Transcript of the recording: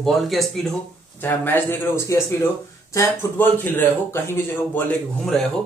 Ball की speed हो, चाहे मैच देख रहे हो उसकी स्पीड हो, चाहे फुटबॉल खेल रहे हो, कहीं भी जो है वो बॉल लेके घूम रहे हो।